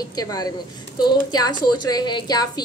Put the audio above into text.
के बारे में। तो क्या सोच रहे हैं, क्या।